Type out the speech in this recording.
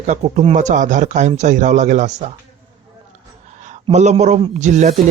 एका कुटुंबाचा आधार कायमचा हिरावला गेला असता. मलप्पुरम जिल्ह्यातील.